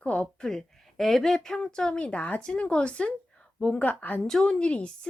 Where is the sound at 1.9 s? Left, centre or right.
Left.